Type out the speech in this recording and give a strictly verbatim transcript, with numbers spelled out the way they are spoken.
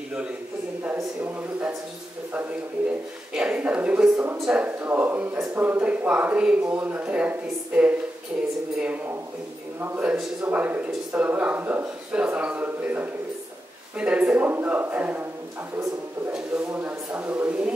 Pillole di... Presentare sì, uno o due pezzi giusto per farvi capire. E all'interno di questo concerto mh, esporrò tre quadri con tre artiste che eseguiremo, quindi non ho ancora deciso quali perché ci sto lavorando, però sarà una sorpresa anche questa. Mentre il secondo, ehm, anche questo è molto bello, con Alessandro Polini.